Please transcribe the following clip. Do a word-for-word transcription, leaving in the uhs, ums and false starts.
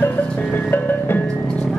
(no speech)